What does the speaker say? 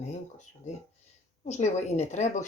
Сюди. Можливо, і не треба.